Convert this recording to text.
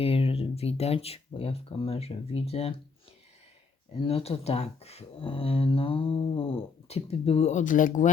Że widać, bo ja w kamerze widzę. No to tak, no typy były odległe.